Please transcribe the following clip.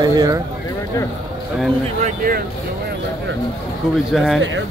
Right here. Right there. And right there. Joanne right there. Kubi Jahan.